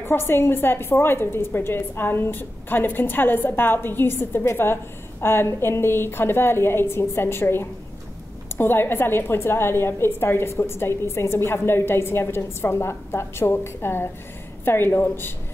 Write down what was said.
Crossing was there before either of these bridges and kind of can tell us about the use of the river in the kind of earlier 18th century. Although, as Eliott pointed out earlier, it's very difficult to date these things and we have no dating evidence from that chalk ferry launch.